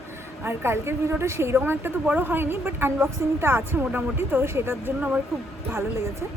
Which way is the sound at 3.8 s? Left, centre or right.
Right.